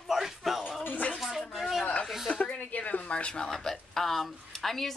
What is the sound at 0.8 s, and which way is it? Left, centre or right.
Speech, left.